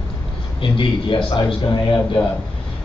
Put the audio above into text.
Indeed, yes. I was going to add,